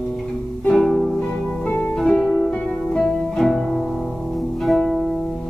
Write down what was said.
(no speech)